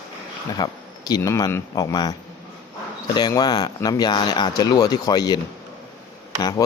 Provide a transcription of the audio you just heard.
นะครับกลิ่นน้ำมันออกมา แสดงว่าน้ำยาเนี่ยอาจจะรั่วที่คอยเย็น นะเพราะ